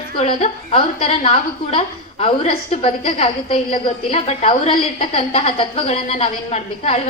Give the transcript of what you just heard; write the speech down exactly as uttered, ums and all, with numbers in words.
ಕೊಳ್ಳೋದು ಅವ್ರ ತರ ನಾವು ಕೂಡ ಅವರಷ್ಟು ಬದುಕಕ್ಕಾಗುತ್ತೋ ಇಲ್ಲ ಗೊತ್ತಿಲ್ಲ, ಬಟ್ ಅವರಲ್ಲಿರ್ತಕ್ಕಂತಹ ತತ್ವಗಳನ್ನ ನಾವೇನ್ ಮಾಡ್ಬೇಕು, ಅಳವಡಿಸ್ಕೊಳ್ಳೋದು.